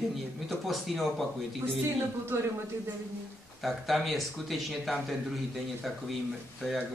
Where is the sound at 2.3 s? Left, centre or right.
Right.